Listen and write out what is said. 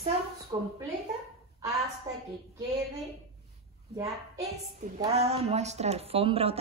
Completa hasta que quede ya estirada nuestra alfombra.